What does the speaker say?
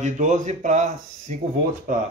De 12 para 5 volts, para